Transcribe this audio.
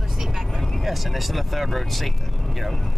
Seat back there. Yes, and there's still a third row seat that, you know,